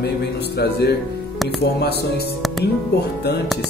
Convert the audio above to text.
Também vem nos trazer informações importantes.